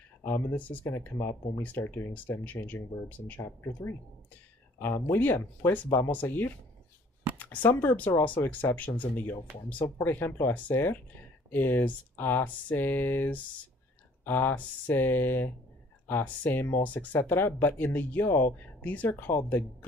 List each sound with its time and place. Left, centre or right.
0.2 s speech: left
3.4 s speech: left